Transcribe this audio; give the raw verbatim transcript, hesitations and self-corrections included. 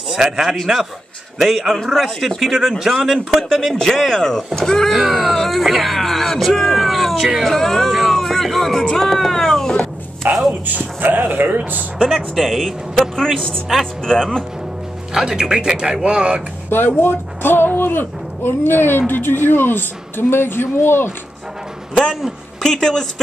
Had had enough. They arrested Peter and John and put them in jail. Jail! Jail! Jail! Jail! Ouch! That hurts. The next day, the priests asked them, How did you make that guy walk? By what power or name did you use to make him walk? Then Peter was